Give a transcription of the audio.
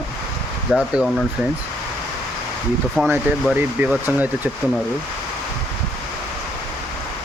జాగ్రత్తగా ఉండండి ఫ్రెండ్స్. ఈ తుఫాన్ అయితే మరీ బీభత్సంగా అయితే చెప్తున్నారు.